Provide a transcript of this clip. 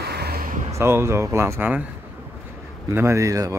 Savol javob qilamiz qani. Nima deydi?